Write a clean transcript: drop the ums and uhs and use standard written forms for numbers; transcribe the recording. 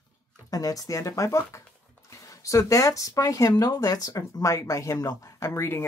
And that's the end of my book. So that's my hymnal. That's my hymnal. I'm reading